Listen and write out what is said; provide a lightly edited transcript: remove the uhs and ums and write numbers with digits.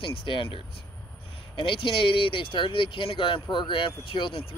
Standards. In 1880, they started a kindergarten program for children 3